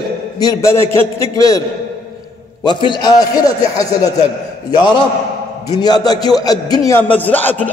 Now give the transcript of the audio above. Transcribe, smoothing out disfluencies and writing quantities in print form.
Bir bereketlik ver. Ve fil ahireti haseneten. Ya Rab, dünyadaki o dünya mezra'atul.